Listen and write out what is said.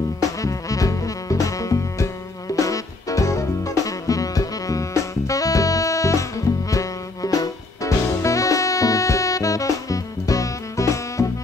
(no speech)